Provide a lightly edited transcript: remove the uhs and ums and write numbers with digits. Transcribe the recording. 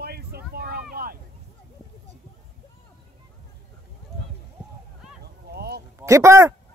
Keeper!